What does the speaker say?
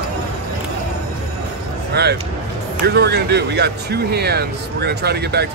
All right, here's what we're gonna do. We got two hands. We're gonna try to get back to